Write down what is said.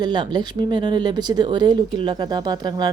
ലക്ഷ്മി മേനോന് ലഭിച്ചത് ഒരേ ലുക്കിലുള്ള കഥാപാത്രങ്ങളാണ്.